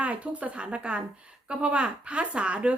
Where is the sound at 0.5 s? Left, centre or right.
Right.